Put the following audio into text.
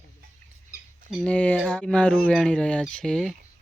અને આ મારું વેણી રહ્યા છે.